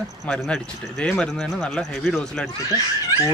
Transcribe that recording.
മരുന്ന് അടിച്ചിട്ട്, ഇതേ മരുന്ന് തന്നെ നല്ല ഹെവി ഡോസിൽ അടിച്ചിട്ട്.